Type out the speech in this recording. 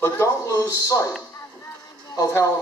But don't lose sight of how